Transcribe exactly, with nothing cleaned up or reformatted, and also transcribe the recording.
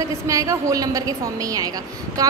किसमें आएगा, whole number के फॉर्म में ही आएगा। तो आप।